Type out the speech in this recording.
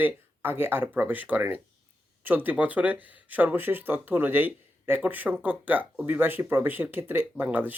আগে আর প্রবেশ করেনি। চলতি বছরে সর্বশেষ তথ্য অনুযায়ী রেকর্ড সংখ্যক অভিবাসী প্রবেশের ক্ষেত্রে বাংলাদেশ।